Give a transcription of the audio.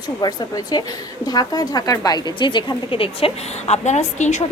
WhatsApp রয়েছে। ঢাকা, ঢাকার বাইরে যে যেখান থেকে দেখছেন আপনারা স্ক্রিনশট।